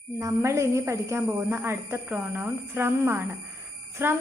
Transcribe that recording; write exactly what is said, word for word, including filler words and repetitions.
നമ്മൾ ഇനി പഠിക്കാൻ പോകുന്ന അടുത്ത പ്രോണൗൺ ഫ്രം ആണ്. ഫ്രം.